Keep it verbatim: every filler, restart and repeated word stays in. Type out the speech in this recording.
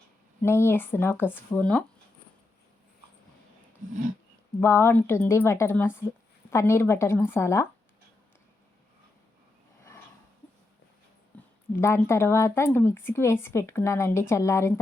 నెయ్యి వేస్తున్నా ఒక స్పూను. బాగుంటుంది బటర్ మసాలా, పన్నీర్ బటర్ మసాలా. దాని తర్వాత ఇంక మిక్సీకి వేసి పెట్టుకున్నానండి చల్లారిన.